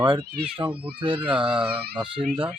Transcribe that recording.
9-30 নং বুথের বাসিন্দা।